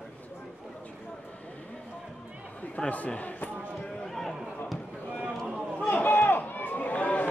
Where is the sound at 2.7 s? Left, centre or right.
Left.